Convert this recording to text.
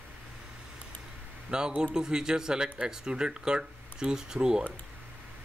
Now go to feature, select extruded cut, choose through all.